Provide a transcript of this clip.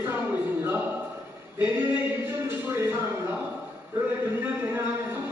예상하고 있습니다. 내년에 1.6% 예상합니다. 그러나 금년 내년 하면